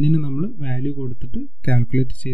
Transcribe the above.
നമ്മൾ വാല്യൂ കൊടുത്തിട്ട് കാൽക്കുലേറ്റ്.